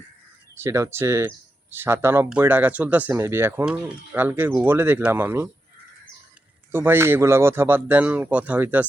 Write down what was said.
সেটা হচ্ছে 97 টাকা চলতেছে মেবি এখন, কালকে গুগলে দেখলাম আমি। তো ভাই এগুলা কথা বাদ দেন, কথা হইতাছে।